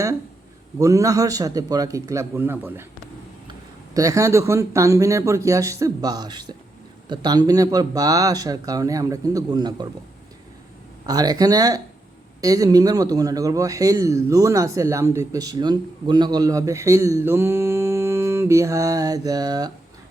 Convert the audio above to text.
গুন্নাহর সাথে পড়াকে ইকলাব গুন্না বলে। তো এখানে দেখুন তানবিনের পর কি আসছে? বা আসছে। তো তানবিনের পর বা আসার কারণে আমরা কিন্তু গুন্না করব। আর এখানে এই যে মিমের মতো গুণাটা করবো, হিল্লুন আছে, লাম দুই পেশ লুন, গুণা করলে হবে হিল্লুম বিহাদা।